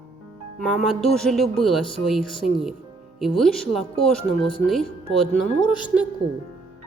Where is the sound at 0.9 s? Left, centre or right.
Centre.